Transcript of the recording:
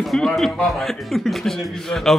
Mama, că e televizor.